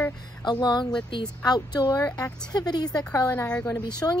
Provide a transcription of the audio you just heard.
Along with these outdoor activities that Carla and I are going to be showing.